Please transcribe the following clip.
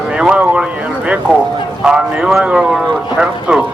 ನಿಯಮಗಳು ಏನು ಬೇಕು ಆ ನಿಯಮಗಳು ಷರತ್ತು.